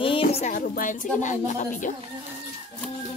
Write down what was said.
Sa Arubayan. Sige na, nakabidyo.